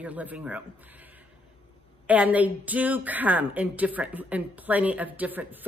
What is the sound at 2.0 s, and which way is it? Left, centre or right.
A woman's voice, centre.